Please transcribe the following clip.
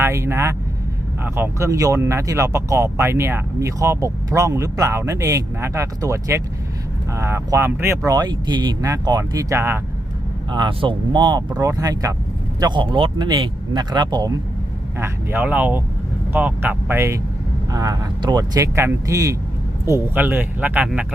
นะ ของเครื่องยนต์นะที่เราประกอบไปเนี่ยมีข้อบกพร่องหรือเปล่านั่นเองนะก็ตรวจเช็ค ความเรียบร้อยอีกทีนะก่อนที่จะ ส่งมอบรถให้กับเจ้าของรถนั่นเองนะครับผม เดี๋ยวเราก็กลับไป ตรวจเช็คกันที่อู่กันเลยละกันนะ